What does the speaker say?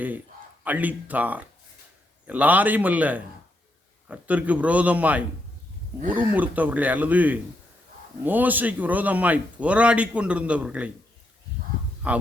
அழித்தார். எல்லாரையும் அல்ல, கர்த்தருக்கு விரோதமாய் முறுமுறுத்தவர்களை அல்லது மோசேக்கு விரோதமாய் போராடி கொண்டிருந்தவர்களை.